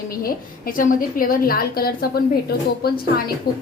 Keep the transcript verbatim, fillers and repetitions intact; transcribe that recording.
मी हे. ह्याच्यामध्ये फ्लेवर लाल कलरचा पण भेटतो, तो पण छान आहे खूप.